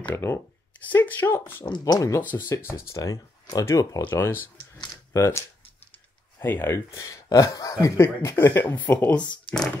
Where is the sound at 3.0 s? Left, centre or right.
Left.